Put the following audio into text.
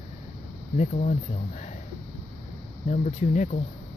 Nickel on film. Number 2 nickel.